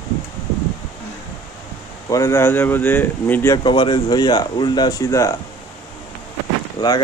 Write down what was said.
পরে দেখা যাবে যে মিডিয়া কভারেজ হইয়া উল্টা সিধা লাগা।